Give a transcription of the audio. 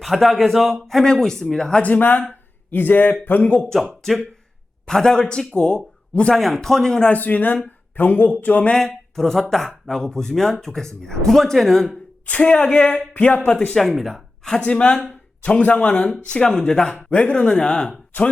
바닥에서 헤매고 있습니다. 하지만 이제 변곡점, 즉 바닥을 찍고 우상향, 터닝을 할 수 있는 변곡점에 들어섰다라고 보시면 좋겠습니다. 두 번째는 최악의 비아파트 시장입니다. 하지만 정상화는 시간 문제다. 왜 그러느냐? 전